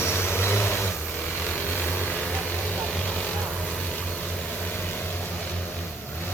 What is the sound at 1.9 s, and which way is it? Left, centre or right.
Vehicle, left.